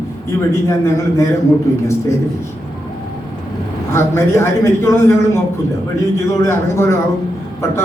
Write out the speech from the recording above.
ഈ വെടി ഞങ്ങൾ നേരെ അങ്ങോട്ട് വയ്ക്കും സ്റ്റേജിലേക്ക്. ആര് മരിക്കണമെന്ന് ഞങ്ങൾ നോക്കില്ല. വെടി വയ്ക്കുന്നതോടെ അലങ്കോലമാവും.